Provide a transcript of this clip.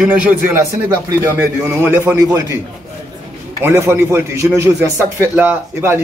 Jounen jodi an la, si nèg la ap plede anmède nou, on lè fò n revòlte. On lè fò n revòlte. Jounen jodi an, sa k fèt la, e pa li.